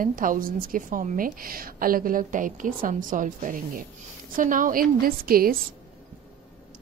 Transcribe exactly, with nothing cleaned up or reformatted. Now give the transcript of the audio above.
And thousands के form में अलग अलग टाइप के सम सॉल्व करेंगे। So now in this case.